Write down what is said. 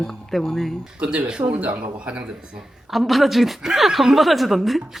때문에. 근데 왜 서울대 안 가고 한양대 갔어? 안 받아주던데?